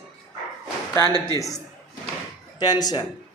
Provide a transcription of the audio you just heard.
Tendinitis, tension.